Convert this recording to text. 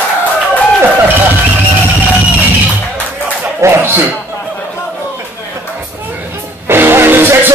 1, 2. All right, this next